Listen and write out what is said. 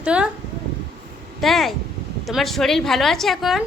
তো তাই তোমার শরীর ভালো আছে এখন?